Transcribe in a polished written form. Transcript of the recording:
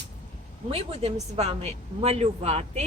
Ми будемо з вами малювати.